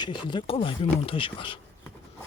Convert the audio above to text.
Bu şekilde kolay bir montajı var.